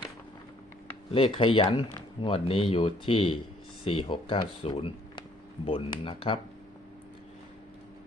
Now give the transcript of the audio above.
เลขขยันงวดนี้อยู่ที่ 4690 บนนะครับ